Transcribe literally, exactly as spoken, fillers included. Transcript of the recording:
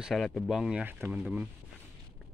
Salah tebang ya teman-teman.